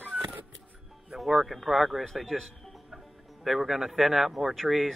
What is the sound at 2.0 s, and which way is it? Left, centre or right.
A man's voice, centre.